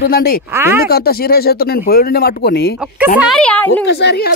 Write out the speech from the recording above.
ఉందండి. ఎందుకు అంత సీరియస్ అవుతున్నా? నేను పోయి పట్టుకొని ఒక్కసారి. ఒక్కసారి.